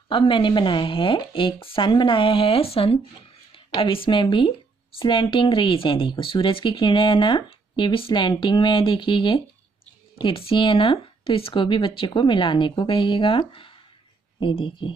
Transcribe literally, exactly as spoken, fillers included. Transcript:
अब मैंने बनाया है एक सन बनाया है, सन। अब इसमें भी स्लैंटिंग रेज हैं, देखो सूरज की किरणें है ना, ये भी स्लैंटिंग में है, देखिए ये तिरछी है ना, तो इसको भी बच्चे को मिलाने को कहिएगा। ये देखिए।